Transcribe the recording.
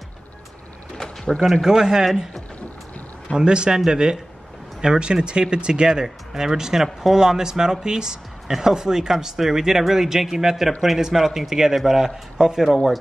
We're going to go ahead on this end of it, and we're just going to tape it together. And then we're just going to pull on this metal piece, and hopefully it comes through. We did a really janky method of putting this metal thing together, but hopefully it'll work.